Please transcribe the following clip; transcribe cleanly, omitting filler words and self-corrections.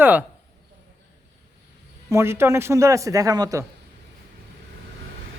মসজিদটা অনেক সুন্দর আছে দেখার মতো।